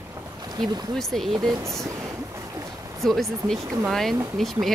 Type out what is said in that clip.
Liebe Grüße, Edith. So ist es nicht gemeint, nicht mehr.